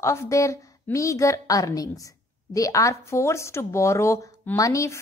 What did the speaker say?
Of their meager earnings. They are forced to borrow money.